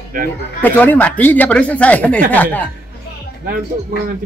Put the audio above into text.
Kecuali mati dia baru selesai. Nah, untuk.